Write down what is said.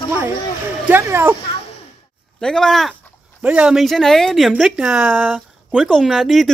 Chết rồi. Đấy các bạn ạ. Bây giờ mình sẽ lấy điểm đích là cuối cùng là đi từ.